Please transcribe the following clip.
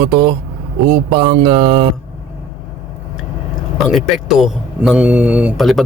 Ito upang ang epekto ng palipad.